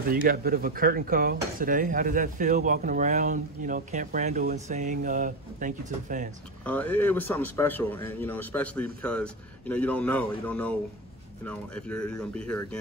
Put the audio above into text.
You got a bit of a curtain call today. How did that feel walking around, Camp Randall and saying thank you to the fans? It was something special, and especially because you don't know, if you're going to be here again.